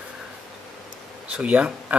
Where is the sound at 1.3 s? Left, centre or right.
Centre.